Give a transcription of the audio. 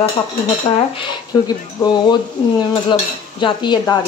Shopping होता है, क्योंकि वो मतलब जाती है दादी।